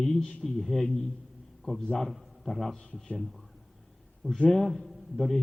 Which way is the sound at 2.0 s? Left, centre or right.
Centre.